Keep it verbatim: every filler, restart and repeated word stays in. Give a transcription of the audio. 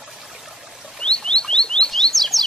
(no speech)